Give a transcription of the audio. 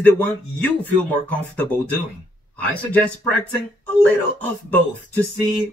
The one you feel more comfortable doing. I suggest practicing a little of both to see